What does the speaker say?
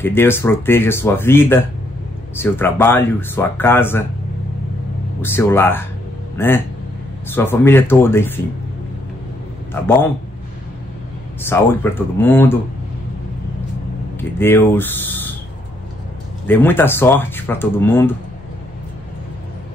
Que Deus proteja sua vida, seu trabalho, sua casa, o seu lar, né? Sua família toda, enfim. Tá bom? Saúde para todo mundo. Que Deus dê muita sorte para todo mundo.